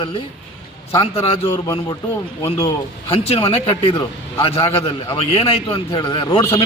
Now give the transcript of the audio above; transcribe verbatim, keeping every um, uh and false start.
ಅಲ್ಲಿ ಶಾಂತರಾಜು ಅವರು ಬಂದ್ಬಿಟ್ಟು ಒಂದು ಹಂಚಿನ ಮನೆ ಕಟ್ಟಿದ್ರು ಆ ಜಾಗದಲ್ಲಿ. ಅವಾಗ ಏನಾಯ್ತು ಅಂತ ಹೇಳಿದ್ರೆ, ರೋಡ್ ಸಮೀಪ.